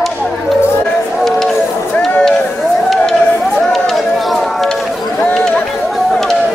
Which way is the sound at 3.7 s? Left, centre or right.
Centre.